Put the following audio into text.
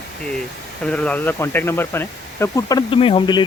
हे तर मित्रांनो, दादाचा कॉन्टॅक्ट नंबर पण आहे. तर कुठपर्यंत तुम्ही होम डिलिव्हरी?